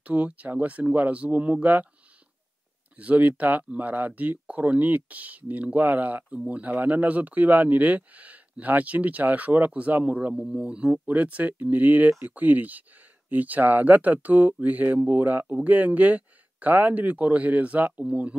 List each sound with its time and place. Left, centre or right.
0.0 s speech: right
3.0 s speech: right
10.3 s speech: centre